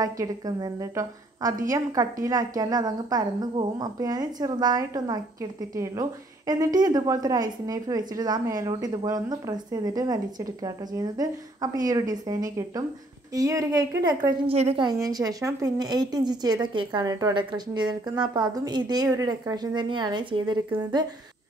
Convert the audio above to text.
ആക്കിയെടുക്കുന്നുണ്ട് കേട്ടോ. അധികം കട്ടിയിലാക്കിയാൽ അതങ്ങ് പരന്നു പോവും. അപ്പോൾ ഞാൻ ചെറുതായിട്ടൊന്ന് ആക്കിയെടുത്തിട്ടേ ഉള്ളൂ. എന്നിട്ട് ഇതുപോലത്തെ ഒരു ഐസ് നൈഫ് വെച്ചിട്ട് ആ മേലോട്ട് ഇതുപോലെ ഒന്ന് പ്രസ് ചെയ്തിട്ട് വലിച്ചെടുക്കുക കേട്ടോ ചെയ്യുന്നത്. അപ്പോൾ ഈ ഒരു ഡിസൈന് കിട്ടും. ഈ ഒരു കേക്ക് ഡെക്കറേഷൻ ചെയ്ത് കഴിഞ്ഞതിന് ശേഷം പിന്നെ 8 ഇഞ്ച് ചെയ്ത കേക്കാണ് കേട്ടോ ഡെക്കറേഷൻ ചെയ്തെടുക്കുന്നത്. അപ്പോൾ അതും ഇതേ ഒരു ഡെക്കറേഷൻ തന്നെയാണ് ചെയ്തെടുക്കുന്നത്.